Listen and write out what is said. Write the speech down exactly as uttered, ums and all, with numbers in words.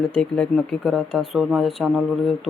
तर एक लाईक नक्की करा. त्यासोबत माझ्या चॅनलवर जर.